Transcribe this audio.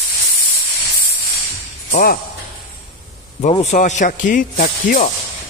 Ó, vamos só achar aqui, tá aqui, ó.